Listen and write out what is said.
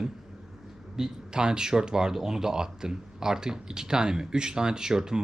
Bir tane tişört vardı, onu da attım. Artık iki tane mi? Üç tane tişörtüm.